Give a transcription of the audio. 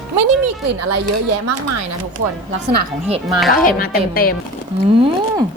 ไม่ได้มีกลิ่นอะไรเยอะแยะมากมายนะทุกคน ลักษณะของเห็ดมา ก็เห็ดมาเต็ม อืม